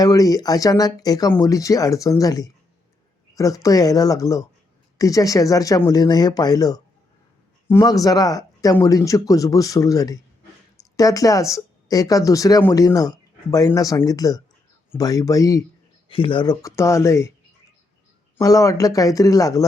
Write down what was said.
त्यावेळी अचानक एका मुलीची अडचण झाली. रक्त यायला लागलं. तिच्या शेजारच्या मुलीनं हे पाहिलं. मग जरा त्या मुलींची कुजबूज सुरू झाली. त्यातल्याच एका दुसऱ्या मुलीनं बाईंना सांगितलं, "बाई बाई, हिला रक्त आलंय. मला वाटलं काहीतरी लागलं.